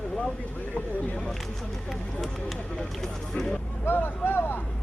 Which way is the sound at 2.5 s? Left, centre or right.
Left.